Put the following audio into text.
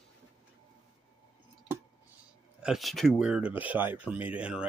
That's too weird of a site for me to interact.